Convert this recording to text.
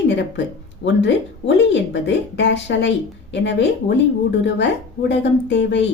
நிரப்பு. 1. ஒளி என்பது டேஷ் அலை. எனவே ஒளி ஊடுருவ ஊடகம் தேவை.